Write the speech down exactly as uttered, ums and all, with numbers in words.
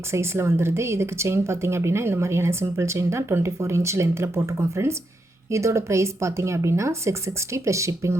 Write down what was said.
சைஸில் வந்துடுது. இதுக்கு செயின் பார்த்திங்க அப்படின்னா இந்த மாதிரியான சிம்பிள் செயின் தான் twenty four inch லென்த்தில் போட்டிருக்கோம் ஃப்ரெண்ட்ஸ். இதோட ப்ரைஸ் பார்த்திங்க அப்படின்னா six sixty plus shipping.